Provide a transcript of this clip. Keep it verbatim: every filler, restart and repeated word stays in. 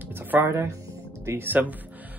It's a Friday, the seventh.